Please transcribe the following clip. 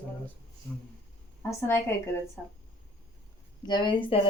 असं नाही काय करत साप. ज्यावेळेस त्याला.